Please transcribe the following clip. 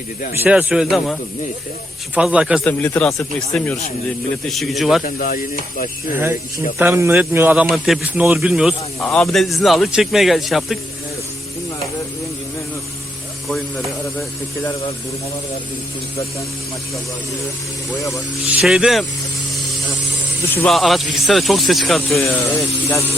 Dedi Bir şeyler söyledi ama. Unuttum, neyse. Şimdi fazla arkadaşlar milleti rahatsız etmek istemiyoruz şimdi. Milletin işi gücü var. Zaten daha yeni başlıyor. İş He, şimdi tanım etmiyor. Adamların tepkisi ne olur bilmiyoruz. Abi de izin aldık. Çekmeye şey yaptık. Evet. Bunlar da rengi memnun koyunları. Arada tekeler var, burmalar var. Bir sürü zaten maşallah gibi. Boya bak. Şeyde dur şu araç bilgisayarı çok ses çıkartıyor ya. Evet, ilaç.